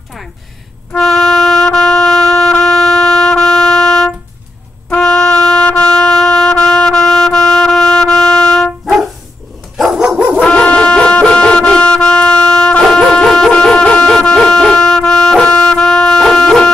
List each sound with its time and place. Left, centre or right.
0.9 s music: centre
4.9 s wind instrument: centre
5.8 s music: centre
9.8 s dog: centre
10.4 s music: centre
13.5 s dog: centre
15.0 s music: centre
15.4 s music: centre
15.8 s music: centre